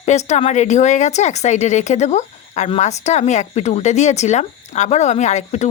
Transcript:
পেস্টটা আমার রেডি হয়ে গেছে, এক সাইডে রেখে দেবো। আর মাছটা আমি এক পিঠ উল্টে দিয়েছিলাম, আবারও আমি আরেক পিঠ।